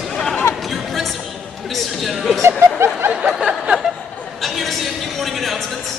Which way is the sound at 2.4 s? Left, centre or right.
Right.